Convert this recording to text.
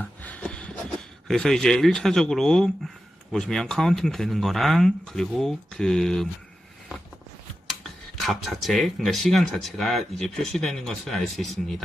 그래서 이제 1차적으로 보시면 counting 되는 거랑 그리고 그 값 자체, 그러니까 시간 자체가 이제 표시되는 것을 알 수 있습니다.